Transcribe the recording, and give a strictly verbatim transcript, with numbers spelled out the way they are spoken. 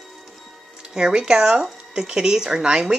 Here we go. The kitties are nine weeks.